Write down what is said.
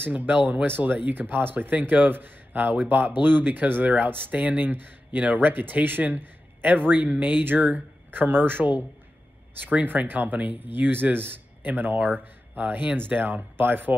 Single bell and whistle that you can possibly think of. We bought Blue because of their outstanding, you know, reputation. Every major commercial screenprint company uses M&R, hands down, by far.